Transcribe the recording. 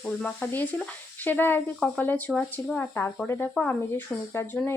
ফুল মাখা দিয়েছিল সেটা আর কি কপালে ছোঁয়াচ্ছিল। আর তারপরে দেখো আমি যে সুনিকার জন্য